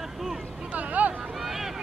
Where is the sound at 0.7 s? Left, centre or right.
Right.